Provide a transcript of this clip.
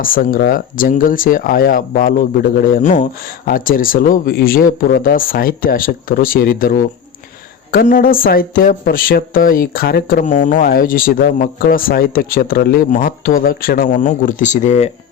ಸಂಗ್ರಹ ಜಂಗಲ್ ಸೆ ಆಯಾ ಬಾಲು ಬಿಡುಗಡೆಯನ್ನು ಆಚರಿಸಲು ವಿಜಯಪುರದ ಸಾಹಿತ್ಯ ಆಸಕ್ತರು ಸೇರಿದ್ದರು. ಕನ್ನಡ ಸಾಹಿತ್ಯ ಪರಿಷತ್ ಈ ಕಾರ್ಯಕ್ರಮವನ್ನು ಆಯೋಜಿಸಿದ ಮಕ್ಕಳ ಸಾಹಿತ್ಯ ಕ್ಷೇತ್ರದಲ್ಲಿ ಮಹತ್ವದ ಕ್ಷಣವನ್ನು ಗುರುತಿಸಿದೆ.